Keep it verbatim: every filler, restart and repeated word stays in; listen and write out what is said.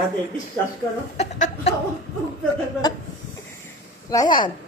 বিশ্বাস করো, আমার বুক ব্যথা করে। রায়হান।